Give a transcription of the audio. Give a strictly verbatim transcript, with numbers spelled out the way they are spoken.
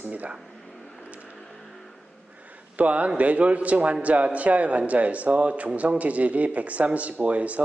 있습니다. 또한 뇌졸중 환자, TIA 환자에서 중성지질이 백삼십오에서